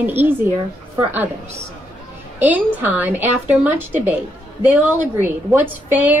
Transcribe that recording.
And easier for others. In time, after much debate, they all agreed what's fair.